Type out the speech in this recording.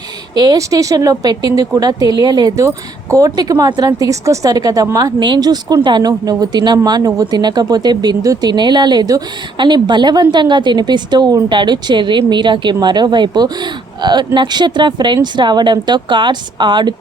ఏ స్టేషన్లో పెట్టింది కూడా తెలియలేదు. కోర్టుకి మాత్రం తీసుకొస్తారు కదమ్మా, నేను చూసుకుంటాను, నువ్వు తినమ్మా, నువ్వు తినకపోతే బిందు తినేలా లేదు అని బలవంతంగా తినిపిస్తూ ఉంటాడు చెర్రీ మీరాకి. మరోవైపు నక్షత్ర ఫ్రెండ్స్ రావడంతో కార్డ్స్ ఆడు.